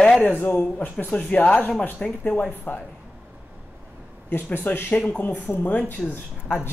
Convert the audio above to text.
Férias ou as pessoas viajam, mas tem que ter Wi-Fi. E as pessoas chegam como fumantes.